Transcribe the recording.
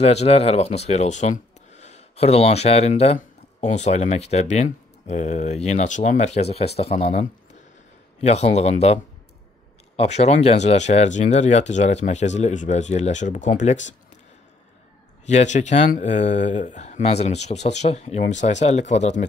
İzləyicilər, hər vaxtınız xeyir olsun. Xırdalan şəhərində 10 saylı məktəbin yeni açılan mərkəzi xəstəxananın yaxınlığında Abşeron Gənclər şəhərciyində Riyad Ticarət Mərkəzi ilə üzbəüz yerləşir bu kompleks. Yiyəçəkən mənzilimiz çıxıb satışa, ümumi sahəsi 50 kvadrat metr.